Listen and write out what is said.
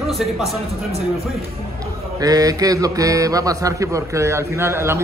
Yo no sé qué pasó en estos 3 meses que me fui. ¿Qué es lo que va a pasar, Gil? Porque al final la